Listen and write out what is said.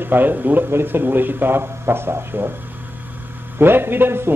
Je velice důležitá pasáž. Jo? Quae quidem sunt.